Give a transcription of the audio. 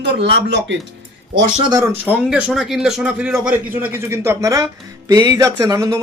লাভ লকেট, অসাধারণ। সঙ্গে সোনা কিনলে সোনা ফ্রির অফারে কিছু না কিছু কিন্তু আপনারা পেয়েই যাচ্ছেন। আনন্দ।